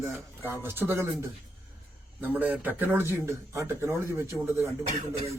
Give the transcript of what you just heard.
വസ്തുതകളുണ്ട്, നമ്മുടെ ടെക്നോളജി ഉണ്ട്. ആ ടെക്നോളജി വെച്ചുകൊണ്ട് ഇത് കണ്ടുപിടിക്കേണ്ടതായി.